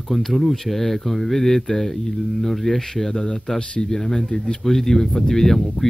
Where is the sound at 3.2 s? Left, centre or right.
Centre.